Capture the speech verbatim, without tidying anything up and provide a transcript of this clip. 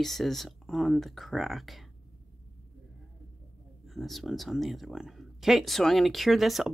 Pieces on the crack. And this one's on the other one. Okay, so I'm gonna cure this. I'll